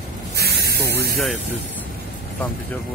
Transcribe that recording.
Кто выезжает из Санкт-Петербурга.